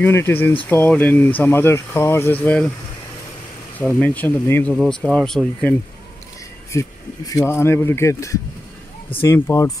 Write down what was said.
Unit is installed in some other cars as well, so I'll mention the names of those cars so you can, if you are unable to get the same part.